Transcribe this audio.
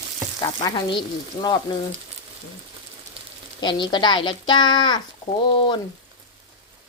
กลับมาทางนี้อีกรอบนึง แค่นี้ก็ได้แล้วจ้าทุกคน